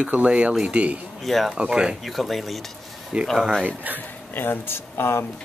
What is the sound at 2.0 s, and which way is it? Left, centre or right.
Speech, centre.